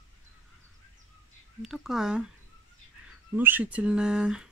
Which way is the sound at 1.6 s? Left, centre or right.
Centre.